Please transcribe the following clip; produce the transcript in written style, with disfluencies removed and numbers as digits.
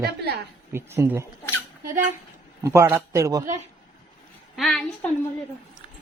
విచ్చిందిలే. పాడత్తడు బో. ఇస్తాను మళ్ళీ.